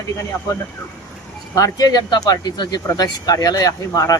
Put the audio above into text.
ठिकाणी आपण भारतीय जनता पार्टीचं जे प्रदेश कार्यालय आहे महाराष्ट्र.